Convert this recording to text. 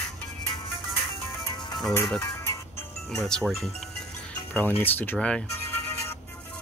A little bit, but it's working. Probably needs to dry.